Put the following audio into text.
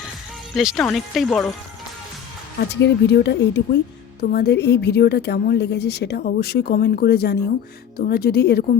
প্লেসটা অনেকটাই বড়। আজকের ভিডিওটা এইটুকুই। তোমাদের এই ভিডিওটা কেমন লেগেছে সেটা অবশ্যই কমেন্ট করে জানিও। তোমরা যদি এরকম।